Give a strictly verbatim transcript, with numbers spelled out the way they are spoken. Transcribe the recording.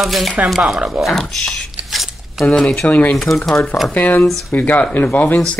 And Crambominable. Ouch. And then a Chilling Reign code card for our fans. We've got an Evolving Skies.